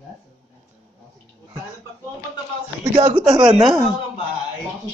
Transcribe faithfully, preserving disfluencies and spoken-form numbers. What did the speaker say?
Pag pumunta pa ako sa Uy, gago, tara na. Ako ng bahay.